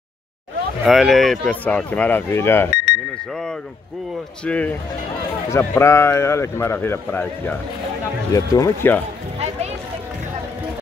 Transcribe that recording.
Olha aí, pessoal, que maravilha. Os meninos jogam, curte. A praia, olha que maravilha a praia aqui, ó. E a turma aqui, ó.